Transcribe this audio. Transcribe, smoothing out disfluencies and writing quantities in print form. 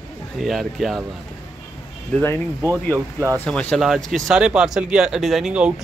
यार क्या बात है, डिज़ाइनिंग बहुत ही आउट क्लास है माशाल्लाह। आज के सारे पार्सल की डिज़ाइनिंग आउट।